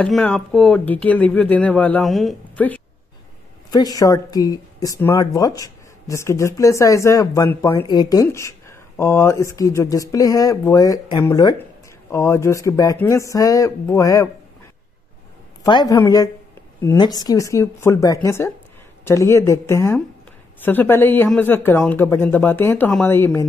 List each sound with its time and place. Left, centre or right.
0.0 s a woman's voice: centre
15.6 s a woman's voice: centre